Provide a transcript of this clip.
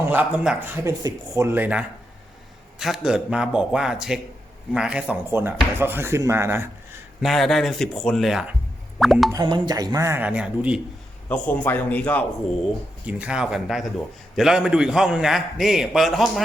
รับน้ำหนักให้เป็น10คนเลยนะ ถ้าเกิดมาบอกว่าเช็คมาแค่2คนอะแต่ค่อยๆขึ้นมานะ น่าจะได้เป็น10คนเลยอะ มันห้องมันใหญ่มากอะเนี่ยดูดิ แล้วโคมไฟตรงนี้ก็โอ้โหกินข้าวกันได้สะดวก เดี๋ยวเรามาดูอีกห้องนึงนะ นี่เปิดห้องมา